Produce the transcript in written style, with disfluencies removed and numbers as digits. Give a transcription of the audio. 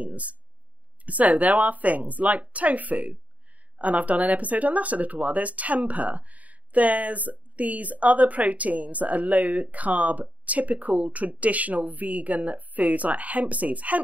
So there are things like tofu, and I've done an episode on that a little while. There's tempeh. There's these other proteins that are low carb, typical traditional vegan foods like hemp seeds.